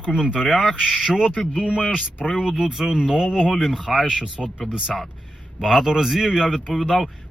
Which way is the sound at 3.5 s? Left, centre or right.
Centre.